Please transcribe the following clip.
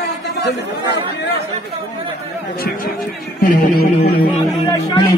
Hello.